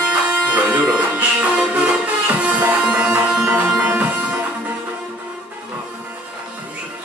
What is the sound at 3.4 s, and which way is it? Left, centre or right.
Music, right.